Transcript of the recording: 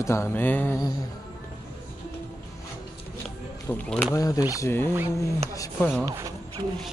그 다음에 또 뭘 봐야 되지 싶어요.